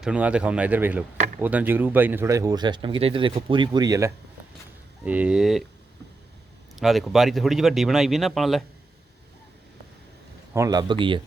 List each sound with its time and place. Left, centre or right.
0.0 s speech: centre
6.7 s speech: centre
10.5 s speech: centre